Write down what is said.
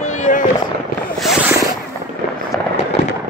Yes.